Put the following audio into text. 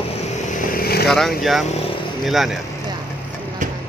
Sekarang jam 9 ya? Ya, 9.